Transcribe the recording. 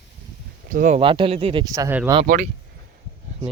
તો વાટે લીધી રિક્ષા સાઈડ વાં પડી. ને.